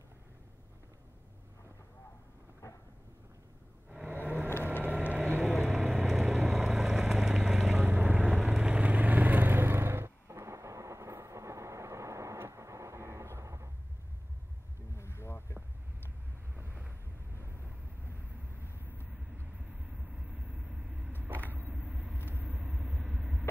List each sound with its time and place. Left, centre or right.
3.9 s vehicle: right
5.7 s vehicle: centre
7.8 s vehicle: right
15.0 s boat: left
16.5 s boat: right
20.2 s vehicle: centre
21.2 s vehicle: right